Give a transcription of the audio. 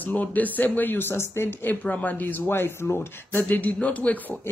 Lord, the same way you sustained Abraham and his wife, Lord, that they did not work for